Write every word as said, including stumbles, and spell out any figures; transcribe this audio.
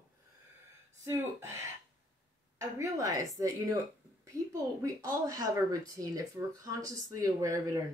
So I realized that, you know, people, we all have a routine if we're consciously aware of it or